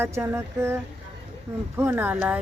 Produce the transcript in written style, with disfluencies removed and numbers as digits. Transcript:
अचानक फोन आला.